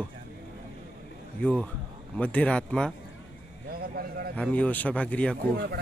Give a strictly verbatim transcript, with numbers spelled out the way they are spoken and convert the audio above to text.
यो मध्यरातमा हामी यो सभागृहको।